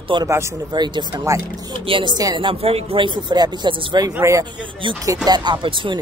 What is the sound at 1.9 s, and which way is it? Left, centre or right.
Speech, right.